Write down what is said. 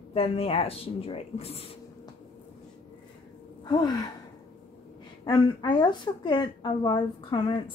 than the Ashendrakes. I also get a lot of comments